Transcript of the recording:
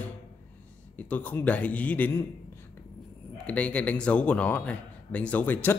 Thì tôi không để ý đến cái đánh dấu của nó này, đánh dấu về chất.